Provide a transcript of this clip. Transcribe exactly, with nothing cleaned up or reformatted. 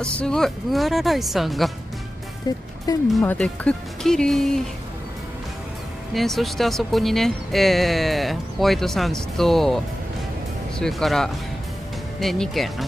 すごい、フアラライさんがてっぺんまでくっきり。ね、そしてあそこにね、えー、ホワイトサンズと、それからね、に軒。